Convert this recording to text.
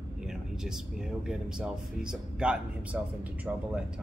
You know, he'll get himself, he's gotten himself into trouble at times.